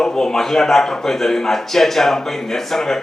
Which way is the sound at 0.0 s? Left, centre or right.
Centre.